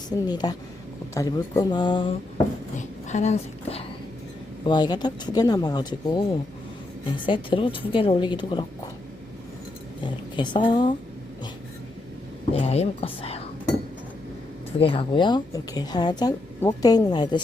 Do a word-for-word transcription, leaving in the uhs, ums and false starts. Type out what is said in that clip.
습니다. 꼭다리 물구멍, 네, 파란 색깔. 이 아이가 딱 두 개 남아가지고 네, 세트로 두 개를 올리기도 그렇고, 네, 이렇게 해서 네, 네 아이 묶었어요. 두 개 가고요. 이렇게 살짝 목대 있는 아이들.